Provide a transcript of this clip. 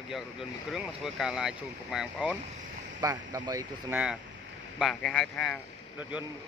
យករថយន្តមួយគ្រឿងមកធ្វើការ live ជូនពុកម៉ែបងប្អូនបាទដើម្បីទស្សនាបាទគេហៅថារថយន្ត។